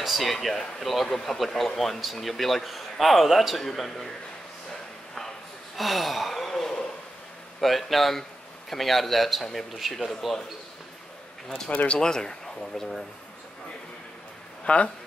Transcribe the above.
See it yet. It'll all go public all at once, and you'll be like, oh, that's what you've been doing. But now I'm coming out of that, so I'm able to shoot other blogs. And that's why there's leather all over the room. Huh?